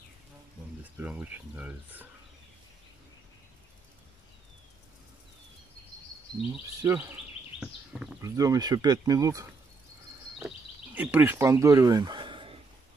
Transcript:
Нам здесь прям очень нравится. Ну все. Ждем еще 5 минут и пришпандориваем.